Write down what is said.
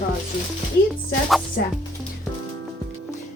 Разу. І це все.